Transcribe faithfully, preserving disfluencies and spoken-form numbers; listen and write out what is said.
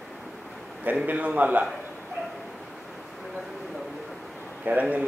കരിമ്പിൽ നിന്നല്ല, കിഴങ്ങിൽ.